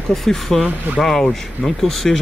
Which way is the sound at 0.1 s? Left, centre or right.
Centre.